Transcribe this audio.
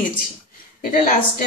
নিয়েছি। এটা লাস্টে।